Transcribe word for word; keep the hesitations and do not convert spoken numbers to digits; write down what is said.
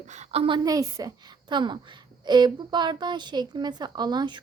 Ama neyse. Tamam. E, bu bardağın şekli mesela alan şu.